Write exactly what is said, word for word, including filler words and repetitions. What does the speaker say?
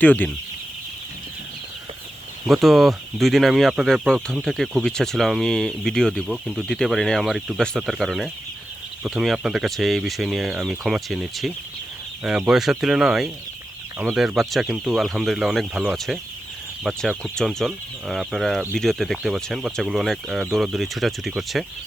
তৃতীয় দিন। গত দুই দিন আমি আপনাদের প্রথম থেকে খুব ইচ্ছা ছিল আমি ভিডিও দিব, কিন্তু দিতে পারিনি আমার একটু ব্যস্ততার কারণে। প্রথমেই আপনাদের কাছে এই বিষয় নিয়ে আমি ক্ষমা চেয়ে নিচ্ছি। বয়সের তুলনায় আমাদের বাচ্চা কিন্তু আলহামদুলিল্লাহ অনেক ভালো আছে। বাচ্চা খুব চঞ্চল, আপনারা ভিডিওতে দেখতে পাচ্ছেন বাচ্চাগুলো অনেক দৌড়াদৌড়ি ছোটাছুটি করছে।